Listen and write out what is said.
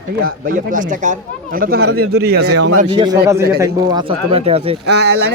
ভাইয়া প্লাসটা কার? আমরা তো সারা দিন দূরেই আছে, আমরা জিজ্ঞেস সকাল থেকে থাকবো, আচ্ছা তো আছে। হ্যাঁ।